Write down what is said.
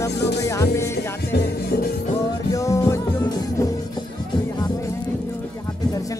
सब लोग यहाँ पे जाते हैं और जो यहाँ पे है, जो यहाँ पे दर्शन।